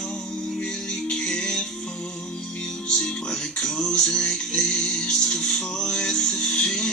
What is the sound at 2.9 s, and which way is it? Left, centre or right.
Music, centre.